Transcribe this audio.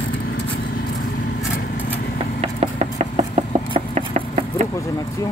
Brujos en acción.